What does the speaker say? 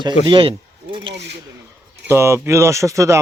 এদিকে আইন। তো প্রিয় দর্শক শ্রোতা।